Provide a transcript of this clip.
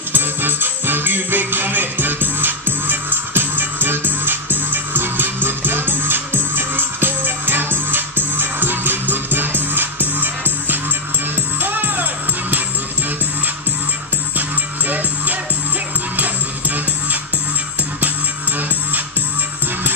You big dummy.